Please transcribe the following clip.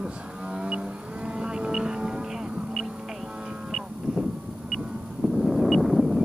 Flight pack 10.8 volts.